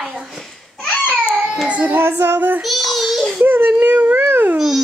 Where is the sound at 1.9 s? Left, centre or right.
Right.